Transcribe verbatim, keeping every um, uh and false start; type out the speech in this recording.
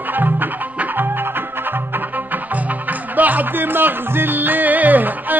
بعد ما اغزل ليه.